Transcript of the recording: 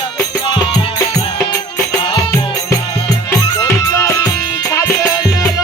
(no speech)